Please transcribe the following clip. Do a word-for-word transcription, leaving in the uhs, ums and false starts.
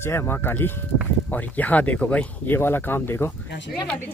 जय माँ काली। और यहाँ देखो भाई, ये वाला काम देखो।